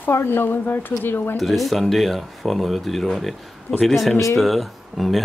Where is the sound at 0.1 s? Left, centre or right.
Left.